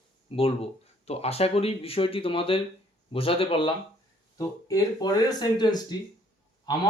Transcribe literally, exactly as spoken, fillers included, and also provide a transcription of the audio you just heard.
বলবো। তো আশা করি বিষয়টি তোমাদের বোঝাতে পারলাম। তো এর পরের সেন্টেন্সটি আমার।